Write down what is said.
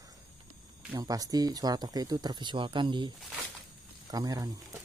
Yang pasti suara tokek itu tervisualkan di kamera nih.